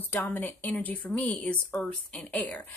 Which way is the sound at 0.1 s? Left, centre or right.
Left.